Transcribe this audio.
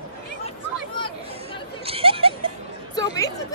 So basically.